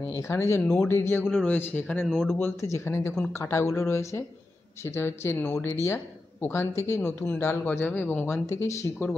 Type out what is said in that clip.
এখানে যে নোড এরিয়াগুলো রয়েছে, এখানে নোড বলতে যেখানে দেখুন কাঁটাগুলো রয়েছে সেটা হচ্ছে নোড এরিয়া। ওখান থেকেই নতুন ডাল গজাবে এবং ওখান থেকেই শিকড়।